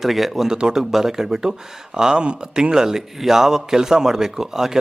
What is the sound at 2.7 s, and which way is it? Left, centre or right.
Speech, centre.